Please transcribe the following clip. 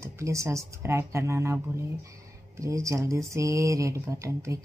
तो please subscribe करना ना भूलें। प्लीज़ जल्दी से रेड बटन पे।